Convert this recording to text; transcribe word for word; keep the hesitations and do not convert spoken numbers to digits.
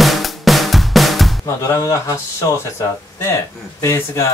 まあドラムがはち小節あって、うん、ベースが